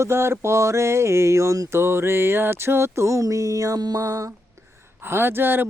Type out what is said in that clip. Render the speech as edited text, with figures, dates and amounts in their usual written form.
খোদার পরে এই অন্তরে আছো তুমি আম্মা। হাজার।